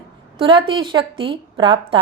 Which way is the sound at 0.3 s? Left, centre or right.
Right.